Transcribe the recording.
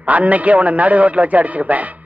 அன்னைக்கே உன்னை நடு ரோட்ல வச்சு அடிச்சிருப்பேன்.